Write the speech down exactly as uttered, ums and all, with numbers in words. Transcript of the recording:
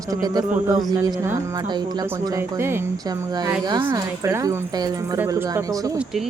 అయితే ఫొటోస్ దిగేసినాం అనమాట. ఇట్లా కొంచెం కొంచెంగా ఇక ఎప్పటికీ ఉంటాయి మెమొరబుల్గా అనేసి. స్టిల్.